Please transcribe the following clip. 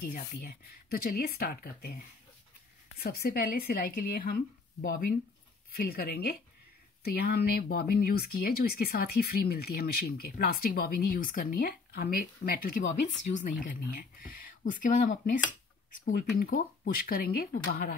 की जाती है। तो चलिए स्टार्ट करते हैं। सबसे पहले सिलाई के लिए हम बॉबिन फिल करेंगे। तो यहाँ हमने बॉबिन यूज़ की है जो इसके साथ ही फ्री मिलती है मशीन के। प्लास्टिक बॉबिन ही यूज़ करनी है, हमें मेटल की बॉबिन्स यूज़ नहीं करनी है। उसके बाद हम अपने स्पूल पिन को पुश करेंगे, वो बाहर आ।